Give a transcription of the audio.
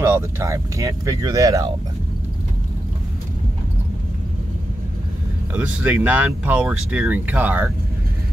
All the time. Can't figure that out. Now, this is a non-power steering car.